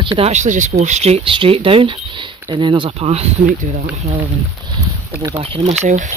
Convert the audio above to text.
I could actually just go straight, straight down, and then there's a path. I might do that rather than double back in myself.